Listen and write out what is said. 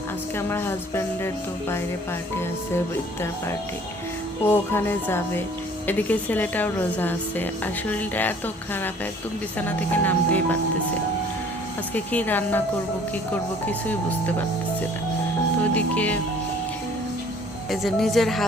আজকে আমার হাজব্যান্ডের তো বাইরে পার্টি আছে, ইফতার পার্টি, ও ওখানে যাবে। এদিকে ছেলেটাও রোজা আছে, আর শরীরটা এত খারাপ, একদম বিছানা থেকে নামতেই পারতেছে। আজকে কি রান্না করব কি করব কিছুই বুঝতে পারতেছি না। তো ওদিকে এই যে নিজের হাত।